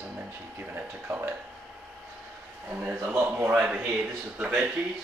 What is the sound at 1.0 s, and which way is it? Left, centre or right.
Speech, right.